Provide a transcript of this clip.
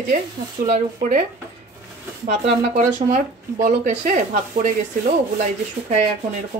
যে চুলার উপরে ভাত রান্না করার সময় বলক এসে ভাত পড়ে গেছিলো, ওগুলা এই যে শুকায় এখন এরকম।